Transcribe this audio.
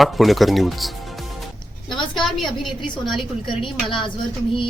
पुणेकर news. नमस्कार, मी अभिनेत्री सोनाली कुलकर्णी. मला आजवर तुम्ही